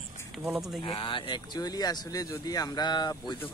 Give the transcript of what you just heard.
একটু বলো তো দেখি। অ্যাকচুয়ালি আসলে যদি আমরা বৈধ।